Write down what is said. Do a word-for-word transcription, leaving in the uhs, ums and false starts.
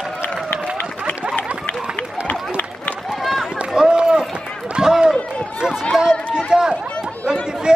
Oh, oh, sitzen bleiben, Kinder! Wird gefährlich.